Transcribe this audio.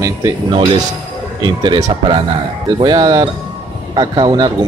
No les interesa para nada. Les voy a dar acá un argumento.